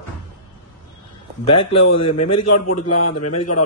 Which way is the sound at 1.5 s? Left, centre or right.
Left.